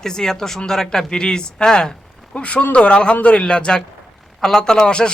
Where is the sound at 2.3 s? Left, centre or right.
Left.